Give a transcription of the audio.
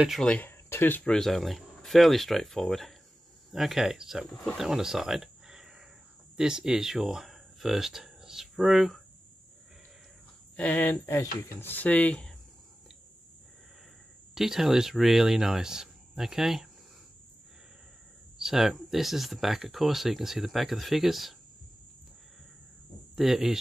Literally two sprues only. Fairly straightforward. Okay, so we'll put that one aside. This is your first sprue. And as you can see, detail is really nice. Okay, so this is the back, of course, so you can see the back of the figures. There is